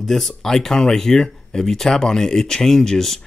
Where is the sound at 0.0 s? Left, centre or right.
Centre.